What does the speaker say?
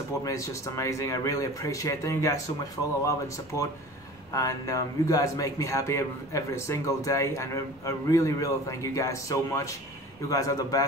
Support me is just amazing. I really appreciate it. Thank you guys so much for all the love and support. And you guys make me happy every, every single day. And I really, really thank you guys so much. You guys are the best.